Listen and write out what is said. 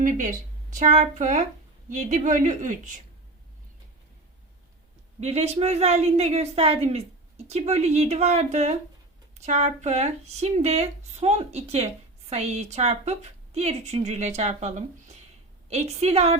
21 çarpı 7 bölü 3. Birleşme özelliğinde gösterdiğimiz 2 bölü 7 vardı. Çarpı. Şimdi son iki sayıyı çarpıp diğer üçüncüyle çarpalım. Eksiyle artı.